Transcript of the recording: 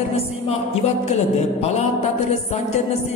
සීමා ඉවත් කළද පළාත් අතර සංචරණ.